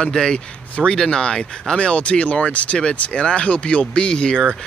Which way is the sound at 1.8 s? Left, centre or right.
Left.